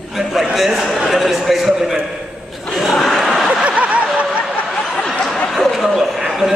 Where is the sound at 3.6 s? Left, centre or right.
Right.